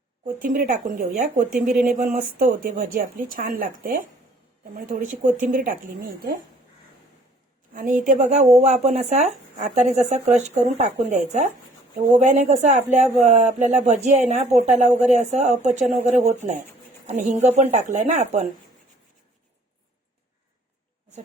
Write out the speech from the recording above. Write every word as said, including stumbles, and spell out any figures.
कोथिंबीर टाकून घेऊया. कोथिंबीरीने पण मस्त होते भजी आपली, छान लागते. त्यामुळे थोडीशी कोथिंबीर टाकली मी इथे. आणि इथे बघा, ओवा आपण असा हाताने जसा क्रश करून टाकून द्यायचा. ओव्याने कसं आपल्या आपल्याला भजी आहे ना, पोटाला वगैरे असं अपचन वगैरे होत नाही. आणि हिंग पण टाकलाय ना आपण. असं.